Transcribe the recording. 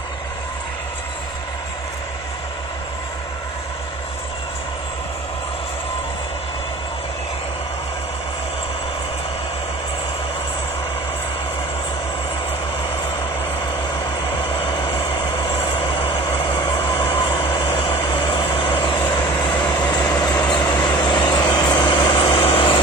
(no speech)